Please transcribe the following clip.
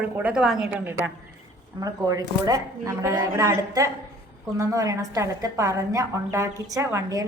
കോഴിക്കോടൊക്കെ വാങ്ങിയിട്ടുണ്ട് കേട്ടോ. നമ്മൾ കോഴിക്കോട് നമ്മുടെ ഇവിടെ അടുത്ത കുന്നെന്ന് പറയുന്ന സ്ഥലത്ത് പറഞ്ഞ ഉണ്ടാക്കിച്ച വണ്ടിയിൽ.